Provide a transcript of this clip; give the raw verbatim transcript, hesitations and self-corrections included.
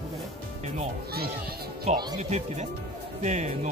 せーの、よし。そう。で、手つけて。せーの。